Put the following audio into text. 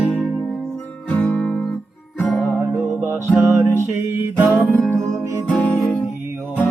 ভালোবাসার সেই দাম তুমি দিয়ে দিও।